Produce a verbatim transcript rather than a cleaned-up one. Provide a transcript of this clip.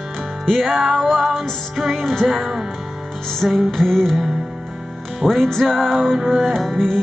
Yeah, I won't scream down Saint Peter when he don't let me.